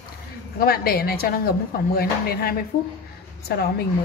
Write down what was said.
Các bạn để này cho nó ngấm khoảng 15 đến 20 phút. Sau đó mình mới.